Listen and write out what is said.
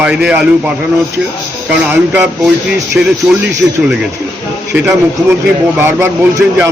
বাইরে আলু পাঠানো হচ্ছে, কারণ আলুটা 35 ছেড়ে 40-এ চলে গেছিল। সেটা মুখ্যমন্ত্রী বারবার বলছেন যে।